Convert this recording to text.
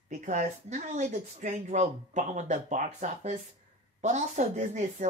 Because not only did Strangeworld bomb at the box office, but also Disney is